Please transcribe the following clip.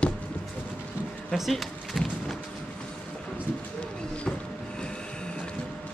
Merci.